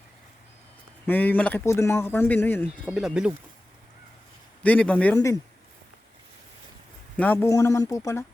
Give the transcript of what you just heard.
May malaki po dun mga kaparmbin, no, yan, sa kabila, bilog. Din ba, meron din. Nabunga naman po pala.